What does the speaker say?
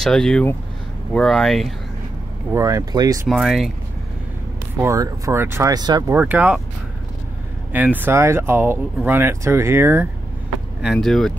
Show you where I place my for a tricep workout. Inside, I'll run it through here and do